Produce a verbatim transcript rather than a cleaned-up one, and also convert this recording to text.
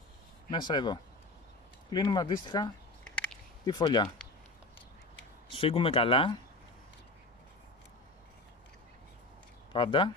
Μέσα εδώ. Κλείνουμε αντίστοιχα τη φωλιά. Σφίγγουμε καλά. Πάντα.